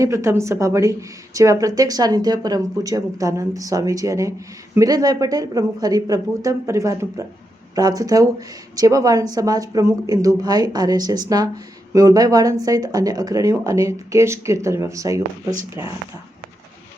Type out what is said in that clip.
પ્રથમ સભા મળી, જેમાં પ્રત્યક્ષ સાનિધ્ય પરમ પૂજ્ય મુક્તાનંદ સ્વામીજી અને મિલનભાઈ પટેલ, પ્રમુખ હરિપ્રભુતમ પરિવારનું પ્રાપ્ત થયું, જેમાં વાળંદ સમાજ પ્રમુખ ઇન્દુભાઈ, આરએસએસના મેહુલભાઈ વાળંદ સહિત અન્ય અગ્રણીઓ અને કેશ કીર્તન વ્યવસાયીઓ ઉપસ્થિત રહ્યા હતા.